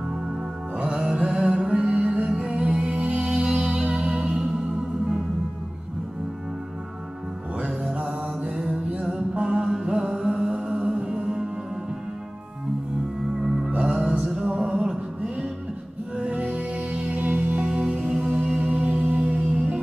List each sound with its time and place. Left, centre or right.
0.9 s music: right
7.9 s mantra: right
9.3 s music: right
13.7 s music: centre
17.2 s music: right
17.6 s music: right